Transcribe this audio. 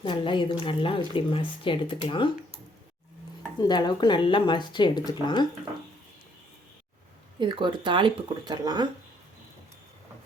நல்லா இதுவும் நல்லா இப்படி மசிச்சு எடுத்துக்கலாம். இந்த அளவுக்கு நல்லா மசிச்சு எடுத்துக்கலாம். இதுக்கு ஒரு தாளிப்பு கொடுத்துடலாம்.